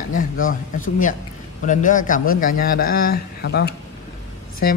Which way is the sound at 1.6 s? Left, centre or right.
Left.